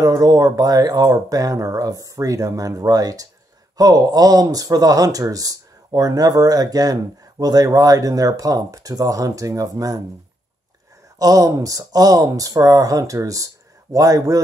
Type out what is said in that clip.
O'er by our banner of freedom and right. Ho, alms for the hunters, or never again will they ride in their pomp to the hunting of men. Alms, alms for our hunters, why will